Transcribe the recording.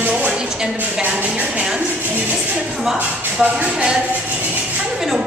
Or each end of the band in your hand, and you're just going to come up above your head, kind of in a